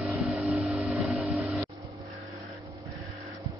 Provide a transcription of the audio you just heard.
(no speech)